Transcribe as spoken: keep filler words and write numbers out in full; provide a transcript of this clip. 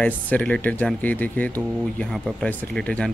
Price से related जानकारी देखें तो यहाँ पर प्राइस से रिलेटेड जानकारी।